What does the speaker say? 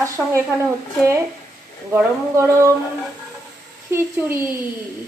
তার সঙ্গে এখানে হচ্ছে গরম গরম খিচুড়ি।